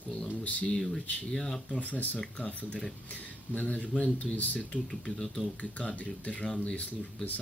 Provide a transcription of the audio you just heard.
Микола Мусійович, я професор кафедри менеджменту Інституту підготовки кадрів Державної служби.